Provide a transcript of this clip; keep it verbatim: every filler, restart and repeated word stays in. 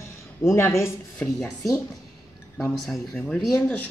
Una vez fría, ¿sí? Vamos a ir revolviendo.